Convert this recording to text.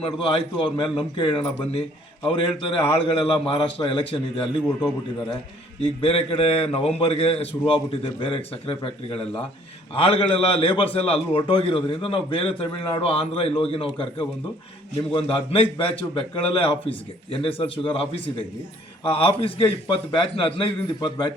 ಮಾಡಿದ್ರು, ಆಯಿತು, ಅವ್ರ ಮೇಲೆ ನಂಬಿಕೆ ಇಡೋಣ ಬನ್ನಿ. ಅವ್ರು ಹೇಳ್ತಾರೆ, ಆಳುಗಳೆಲ್ಲ ಮಹಾರಾಷ್ಟ್ರ ಎಲೆಕ್ಷನ್ ಇದೆ, ಅಲ್ಲಿಗೆ ಹೊರ್ಟೋಗ್ಬಿಟ್ಟಿದ್ದಾರೆ. ಈಗ ಬೇರೆ ಕಡೆ ನವಂಬರ್ಗೆ ಶುರುವಾಗ್ಬಿಟ್ಟಿದೆ ಬೇರೆ ಸಕ್ಕರೆ ಫ್ಯಾಕ್ಟ್ರಿಗಳೆಲ್ಲ. ಆಳುಗಳೆಲ್ಲ, ಲೇಬರ್ಸ್ ಎಲ್ಲ ಅಲ್ಲಿ ಹೊರ್ಟೋಗಿರೋದ್ರಿಂದ ನಾವು ಬೇರೆ ತಮಿಳ್ನಾಡು, ಆಂಧ್ರ ಇಲ್ಲಿ ಹೋಗಿ ನಾವು ಕರ್ಕೊಬಂದು ನಿಮ್ಗೊಂದು 15 ಬ್ಯಾಚು ಬೆಕ್ಕಳಲ್ಲೇ ಆಫೀಸ್ಗೆ, NSL sugar office ಇದೆ ಇಲ್ಲಿ, ಆ ಆಫೀಸ್ಗೆ 20 ಬ್ಯಾಚ್ನ, 15ರಿಂದ 20 ಬ್ಯಾಚ್.